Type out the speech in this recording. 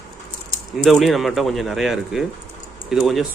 இந்த உளியும் நம்மகிட்ட கொஞ்சம் நிறையா இருக்குது. இது கொஞ்சம்.